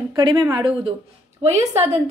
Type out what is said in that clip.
ಕಡಿಮೆ ಮಾಡುವುದು. ವಯಸ್ಸಾದಂತೆ.